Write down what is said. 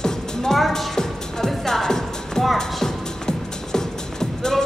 March, other side, march. Little